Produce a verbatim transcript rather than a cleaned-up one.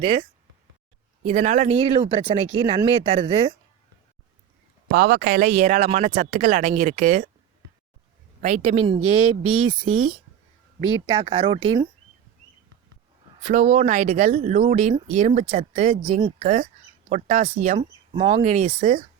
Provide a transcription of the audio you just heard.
இதனால் நீரிழிவு பிரச்சனைக்கு நன்மையை தருது. பாவக்காயில் ஏராளமான சத்துக்கள் அடங்கியிருக்கு. Vitamin A, B, C, beta carotene, ஃப்ளவோனாய்டுகள், lutein, இரும்பு சத்து, zinc, potassium, manganese.